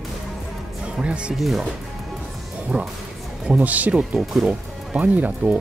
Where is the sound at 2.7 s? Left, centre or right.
Right.